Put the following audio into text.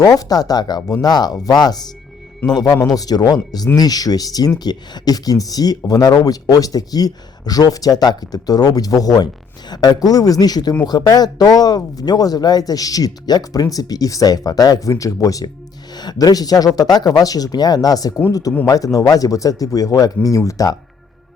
Жовта атака, вона вам наносить урон, знищує стінки, і в кінці вона робить ось такі жовті атаки, тобто робить вогонь. Коли ви знищуєте йому ХП, то в нього з'являється щит, як в принципі і в Сейфа, та як в інших босів. До речі, ця жовта атака вас ще зупиняє на секунду, тому майте на увазі, бо це типу його як міні-ульта.